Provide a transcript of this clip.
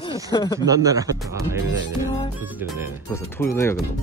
なんなら。あ、入れないね。閉じてるね。そうそう、東洋大学の。